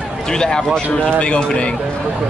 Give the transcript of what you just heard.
Through the aperture is a big opening.